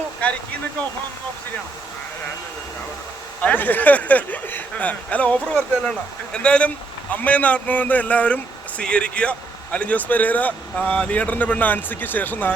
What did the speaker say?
കരിക്കിന്നൊക്കെ offer ശരിയാണോ? അല്ല, offer വരട്ടെ. എന്തായാലും അമ്മയെന്ന ആത്മബന്ധം എല്ലാവരും സ്വീകരിക്കുക. അലിൻ ജോസ് പെരേര അലിയേട്ടന്റെ പെണ്ണ് ആൻസിക്ക് ശേഷം.